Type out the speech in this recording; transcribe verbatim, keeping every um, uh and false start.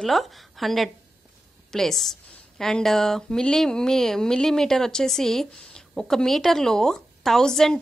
Hundred place. And milli millimetre వచ్చేసి ఒక మీటర్లో thousand.